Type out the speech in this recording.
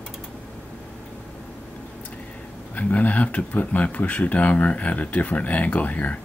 I'm going to have to put my pusher downer at a different angle here.